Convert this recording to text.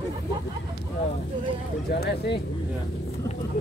Gonzales sih.